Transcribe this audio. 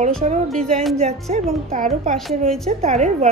বড়সড় ডিজাইন যাচ্ছে এবং তারও পাশে রয়েছে তারের।